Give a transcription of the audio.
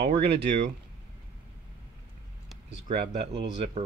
All we're going to do is grab that little zipper